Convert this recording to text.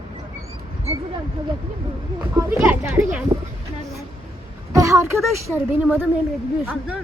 Hazırlan yapayım mı? Arı geldi, arı geldi. Nerede? Arkadaşlar benim adım Emre biliyorsun.